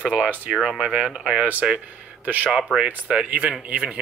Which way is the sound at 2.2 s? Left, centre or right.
Right.